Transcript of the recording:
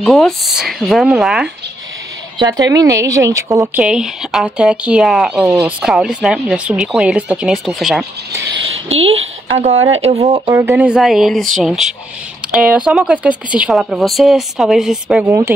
Gus, vamos lá. Já terminei, gente, coloquei até aqui os caules, né? Já subi com eles, tô aqui na estufa já. E agora eu vou organizar eles, gente. Só uma coisa que eu esqueci de falar pra vocês, talvez vocês se perguntem.